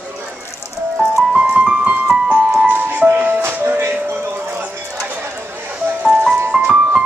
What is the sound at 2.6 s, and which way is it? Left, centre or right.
Music, right.